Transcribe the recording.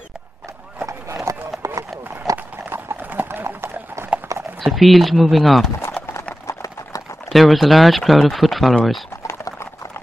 The field moving off. There was a large crowd of foot followers.